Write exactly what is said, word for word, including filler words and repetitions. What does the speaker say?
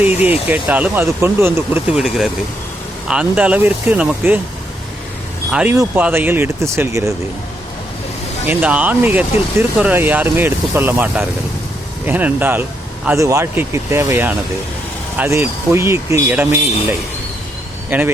செய்தியை கேட்டாலும் அது கொண்டு வந்து கொடுத்து விடுகிறது. அந்த அளவிற்கு நமக்கு அறிவு பாதையில் எடுத்து செல்கிறது. இந்த ஆன்மீகத்தில் திருக்குறளை யாருமே எடுத்துக்கொள்ள மாட்டார்கள். ஏனென்றால் அது வாழ்க்கைக்கு தேவையானது. அதில் பொய்யுக்கு இடமே இல்லை. எனவே.